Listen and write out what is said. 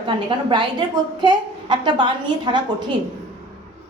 নেই, কারণ ব্রাইডের পক্ষে একটা বান নিয়ে থাকা কঠিন।